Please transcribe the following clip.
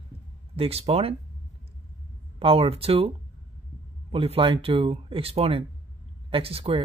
The exponent, power of 2, multiplying to exponent x squared.